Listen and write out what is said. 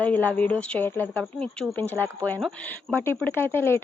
ఇలా వీడియోస్ చేయట్లేదు కాబట్టి మీకు చూపించలేకపోయాను. బట్ ఇప్పటికైతే లేట్.